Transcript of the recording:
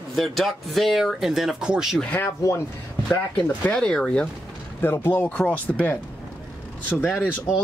The duct there, and then of course you have one back in the bed area that'll blow across the bed. So that is all.